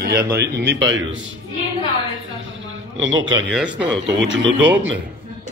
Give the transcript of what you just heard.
Я не боюсь. Ей нравится, по-моему. Ну, конечно, это очень удобно.